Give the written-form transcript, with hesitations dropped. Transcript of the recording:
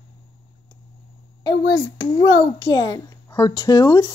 It was broken. Her tooth?